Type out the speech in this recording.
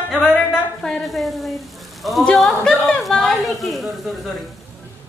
ഞാൻ ഫയർ ചെയ്യട്ടെ? Fire fire fire. ജോക്കറിന്റെ വായിലേക്ക്. Sorry sorry sorry.